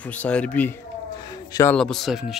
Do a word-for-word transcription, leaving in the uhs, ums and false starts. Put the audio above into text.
شوفوا صاير بيه، ان شاء الله بالصيف.